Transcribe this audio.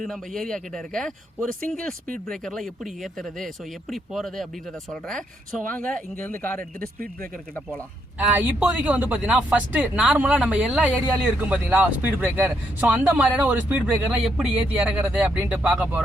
நம்ம ஏரியா கிட்ட இருக்க ஒரு சிங்கிள் ஸ்பீட் பிரேக்கரில் எப்படி ஏற்றுறது, ஸோ எப்படி போகிறது அப்படின்றத சொல்கிறேன். ஸோ வாங்க, இங்கேருந்து கார் எடுத்துகிட்டு ஸ்பீட் பிரேக்கர் கிட்ட போகலாம். இப்போதைக்கு வந்து பார்த்தீங்கன்னா ஃபஸ்ட்டு நார்மலாக நம்ம எல்லா ஏரியாலையும் இருக்கும் பார்த்தீங்களா speed breaker. So அந்த மாதிரியான ஒரு ஸ்பீட் பிரேக்கர்லாம் எப்படி ஏற்றி இறங்குறது அப்படின்ட்டு பார்க்க போகிறோம்.